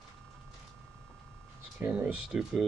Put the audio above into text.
This camera is stupid.